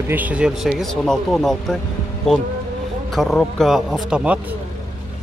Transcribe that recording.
558 16 16 10. Коробка автомат.